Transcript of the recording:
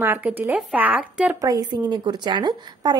മാർക്കറ്റിലെ ഫാക്ടർ പ്രൈസിങ്ങിനെ കുറിച്ചാണ്.